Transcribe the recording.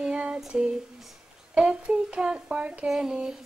A day. If he can't work any.